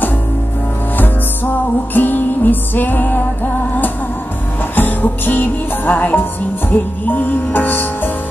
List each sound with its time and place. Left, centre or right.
0.9 s music: left
4.7 s music: left